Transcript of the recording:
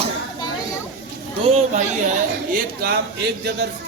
दो भाई है, एक काम एक जगह।